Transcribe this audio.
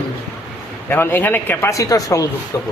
এখন এখানে ক্যাপাসিটর সংযুক্ত।